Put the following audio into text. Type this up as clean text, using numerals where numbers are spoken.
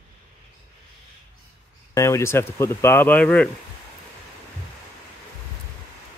Now we just have to put the barb over it.